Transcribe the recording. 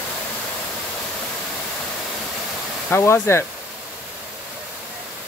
How was it?